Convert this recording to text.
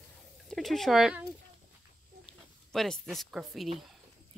They're too short. What is this graffiti?